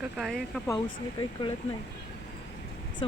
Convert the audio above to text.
का काय आहे का पाऊस आहे काही कळत नाही.